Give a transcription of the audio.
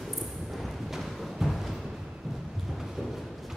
(no speech)